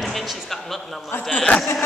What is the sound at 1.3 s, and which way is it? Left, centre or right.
Speech, left.